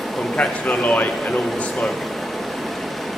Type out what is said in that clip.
from catching a light and all the smoke.